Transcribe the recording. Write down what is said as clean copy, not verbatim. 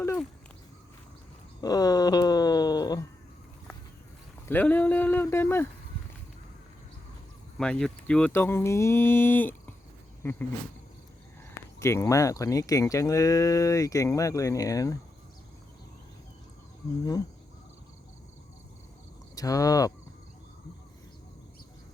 เร็ว โอ้โห เร็วเร็วเร็วเร็วเดินมา มาหยุดอยู่ตรงนี้ เก่งมากคนนี้เก่งจังเลย เก่งมากเลยเนี่ย ชอบ